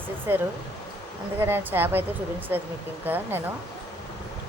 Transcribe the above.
వేసేసారు. అందుకే నేను చేప అయితే చూపించలేదు మీకు ఇంకా నేను.